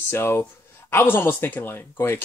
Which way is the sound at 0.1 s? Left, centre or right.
Left.